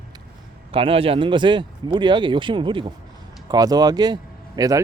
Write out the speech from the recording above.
가능하지 않는 것에 무리하게 욕심을 부리고 과도하게 매달리.